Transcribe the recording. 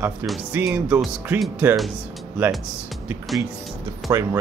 After seeing those screen tears, let's decrease the frame rate.